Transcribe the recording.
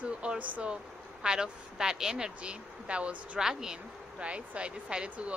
To also part of that energy that was dragging, right? So I decided to go.